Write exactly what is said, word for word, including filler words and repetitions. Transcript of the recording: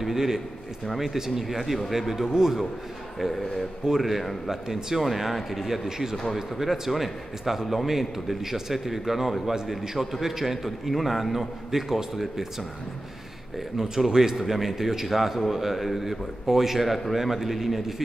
Vedere estremamente significativo, avrebbe dovuto eh, porre l'attenzione anche di chi ha deciso poi questa operazione, è stato l'aumento del diciassette virgola nove, quasi del diciotto per cento in un anno del costo del personale. Eh, non solo questo ovviamente, io ho citato, eh, poi c'era il problema delle linee di